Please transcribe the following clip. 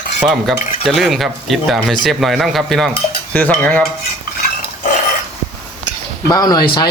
พร้อมกับจะลืมครับติดตามให้เซฟหน่อยน้ำครับพี่น้องซื้อซ่องหยังครับ บ้าวหน่อยสาย